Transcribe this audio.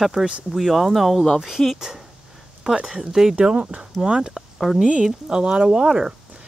Peppers, we all know, love heat, but they don't want or need a lot of water.